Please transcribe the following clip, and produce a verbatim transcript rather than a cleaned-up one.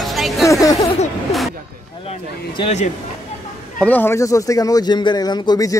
चलो जिम। हम लोग हमेशा सोचते हैं कि हम लोग जिम करेंगे, हम कोई भी जिम।